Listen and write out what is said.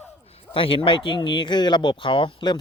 ถ้าเห็นใบจริงงี้คือระบบเขาเริ่ม